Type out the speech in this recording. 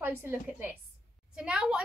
Closer look at this. So now what